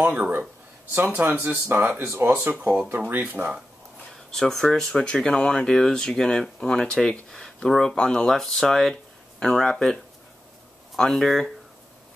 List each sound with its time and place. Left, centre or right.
0.0 s speech: right
2.2 s speech: right
4.3 s speech: centre
5.0 s speech: centre
11.0 s speech: centre